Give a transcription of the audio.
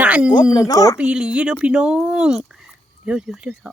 นั่น กบเลยเนาะ กบอีหลีเด้อพี่น้อง เดี๋ยว เดี๋ยว เดี๋ยว